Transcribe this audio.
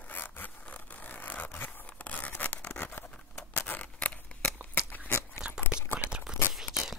È troppo piccolo, è troppo difficile.